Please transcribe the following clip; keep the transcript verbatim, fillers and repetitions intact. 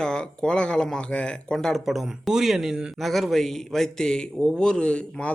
கோலாகலமாக கொண்டாடப்படும். சூரியனின் நகர்வை வைத்தே ஒவ்வொரு மாத.